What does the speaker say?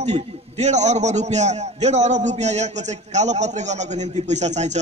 1.5 अर्ब रुपियाँ, 1.5 अरब रुपियाँ यहाँको चाहिँ कालोपत्रे गर्नको निम्ति पैसा चाहिन्छ।